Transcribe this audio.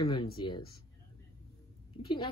Moonsy is. You can